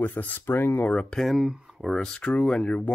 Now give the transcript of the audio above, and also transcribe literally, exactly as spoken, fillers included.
With a spring or a pin or a screw, and you won't.